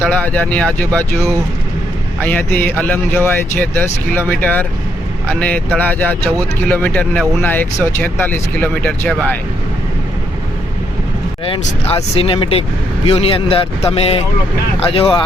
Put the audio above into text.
તળાજાની આજુબાજુ અહીંયાથી અલંગ જવાય છે 10 કિલોમીટર અને તળાજા 14 કિલોમીટર ને ઉના 146 કિલોમીટર છે ભાઈ. ફ્રેન્ડ્સ, આ સિનેમેટિક વ્યૂની અંદર તમે આ જો.